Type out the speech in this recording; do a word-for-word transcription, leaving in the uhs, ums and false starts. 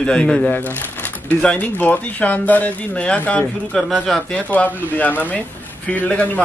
जाएगा। मिल जाएगा। डिजाइनिंग बहुत ही शानदार है जी। नया काम शुरू करना चाहते हैं तो आप लुधियाना में फील्डगंज।